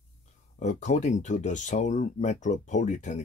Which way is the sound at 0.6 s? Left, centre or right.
Left.